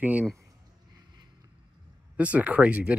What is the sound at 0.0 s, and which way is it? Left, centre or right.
Speech, right.